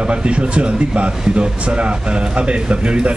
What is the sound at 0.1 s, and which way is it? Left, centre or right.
Speech, right.